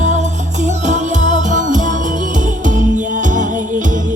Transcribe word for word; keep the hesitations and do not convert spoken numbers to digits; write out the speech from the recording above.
เสียงกลองยาวก้องดังยิ่งใหญ่